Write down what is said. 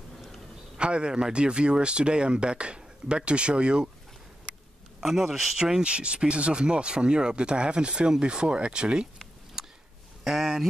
Hi there, my dear viewers. Today I'm back to show you another strange species of moth from Europe that I haven't filmed before actually. And